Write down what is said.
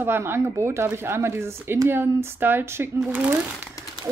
War im Angebot, da habe ich einmal dieses Indian Style Chicken geholt.